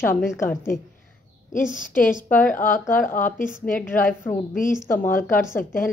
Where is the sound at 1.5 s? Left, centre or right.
Left.